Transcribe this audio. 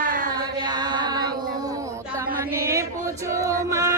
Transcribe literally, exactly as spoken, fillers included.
આવ્યા. હું તમને પૂછું.